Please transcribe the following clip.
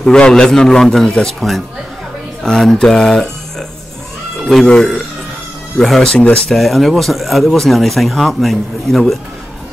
We were all living in London at this point, and we were rehearsing this day, and there wasn't anything happening. You know.